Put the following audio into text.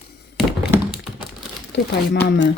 Tutaj mamy.